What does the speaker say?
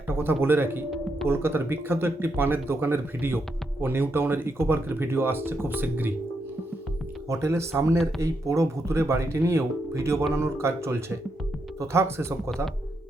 একটা কথা বলে রাখি, কলকাতার বিখ্যাত একটি পানের দোকানের ভিডিও ও নিউ টাউনের ইকো পার্কের ভিডিও আসছে খুব শীঘ্রই। হোটেলের সামনের এই পোড়ো ভুতুড়ে বাড়িটি নিয়েও ভিডিও বানানোর কাজ চলছে। তো থাক সেসব কথা।